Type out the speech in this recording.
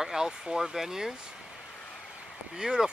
L4 venues. Beautiful.